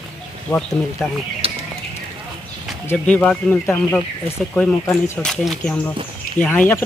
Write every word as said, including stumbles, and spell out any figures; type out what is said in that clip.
वक्त मिलता है। जब भी वक्त मिलता है हम लोग ऐसे कोई मौका नहीं छोड़ते हैं कि हम लोग यहाँ या फिर।